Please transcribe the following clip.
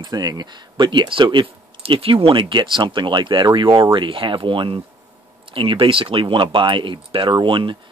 Thing. But yeah, so if you want to get something like that, or you already have one, and you basically want to buy a better one,